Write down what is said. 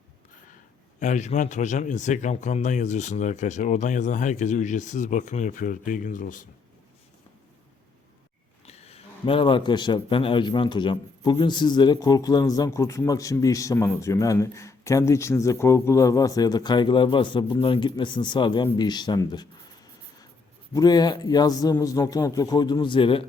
Ercüment Hocam Instagram kanalından yazıyorsunuz arkadaşlar. Oradan yazan herkese ücretsiz bakım yapıyoruz. Bilginiz olsun. Merhaba arkadaşlar, ben Ercüment Hocam. Bugün sizlere korkularınızdan kurtulmak için bir işlem anlatıyorum. Yani kendi içinizde korkular varsa ya da kaygılar varsa bunların gitmesini sağlayan bir işlemdir. Buraya yazdığımız nokta nokta koyduğumuz yere